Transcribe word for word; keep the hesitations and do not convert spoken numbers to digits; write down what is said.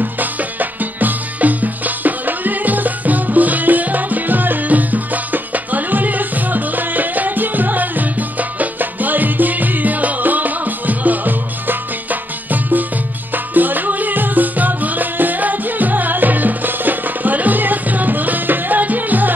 قالوا لي الصبر أجمل، قالوا لي الصبر أجمل، ويجي يوم أفضل. قالوا لي الصبر أجمل، قالوا لي الصبر أجمل.